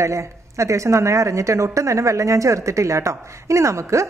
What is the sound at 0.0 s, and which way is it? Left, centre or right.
A woman's voice, right.